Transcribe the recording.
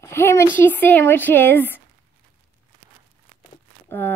Ham and cheese sandwiches.